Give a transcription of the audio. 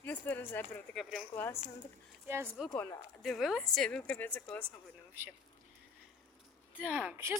На стара зебра така прям класна. Так, я з балкона дивилася, і тут капець класно видно вообще. Так, сейчас.